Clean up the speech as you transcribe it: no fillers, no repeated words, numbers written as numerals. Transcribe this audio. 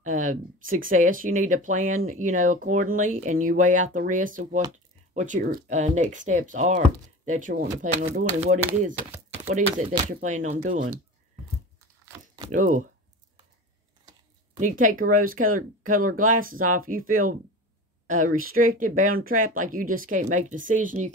success. You need to plan, you know, accordingly, and you weigh out the risk of what your next steps are that you're wanting to plan on doing, and what it is. What is it that you're planning on doing? Oh, you take your rose-colored glasses off. You feel restricted, bound, trapped, like you just can't make a decision. You